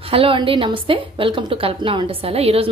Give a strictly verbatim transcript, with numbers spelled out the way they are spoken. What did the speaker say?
Hello అండి, నమస్తే. Welcome to Kalpana Vantasala. ఈరోజు.